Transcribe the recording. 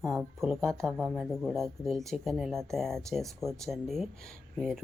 పుల్కా తవ్వ మీద కూడా గ్రిల్ చికెన్ ఇలా తయారు చేసుకోవచ్చండి మీరు.